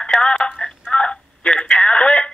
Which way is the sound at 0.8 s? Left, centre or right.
Left.